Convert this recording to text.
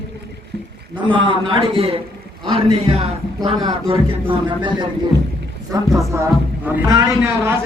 ನಮ್ಮ ನಾಡಿಗೆ ಆರನೆಯ ಸ್ಥಾನ ದೊರಕಿದ್ದು ನಮ್ಮೆಲ್ಲರಿಗೆ ಸಂತಸ. ನಾಡಿನ ರಾಜ.